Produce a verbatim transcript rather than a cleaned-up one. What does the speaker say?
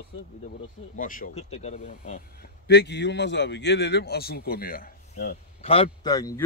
Bir de burası Maşallah. kırk dekara benim. Ha. Peki Yılmaz abi, gelelim asıl konuya. Evet. Kalpten.